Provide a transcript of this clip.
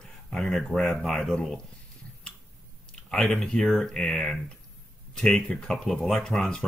I'm going to grab my little item here and take a couple of electrons.